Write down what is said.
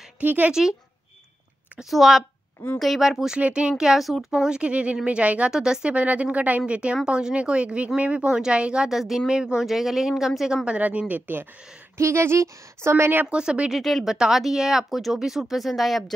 ठीक है जी। सो आप कई बार पूछ लेते हैं कि आप सूट पहुंच कितने दिन में जाएगा, तो 10 से 15 दिन का टाइम देते हैं हम पहुंचने को। एक वीक में भी पहुंच जाएगा, 10 दिन में भी पहुंच जाएगा, लेकिन कम से कम 15 दिन देते हैं। ठीक है जी। सो मैंने आपको सभी डिटेल बता दी है, आपको जो भी सूट पसंद आए आप।